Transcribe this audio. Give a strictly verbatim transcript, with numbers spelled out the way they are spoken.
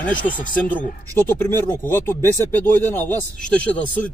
Нещо съвсем друго. Защото, примерно, когато Б С П дойде на власт, щеше да съди.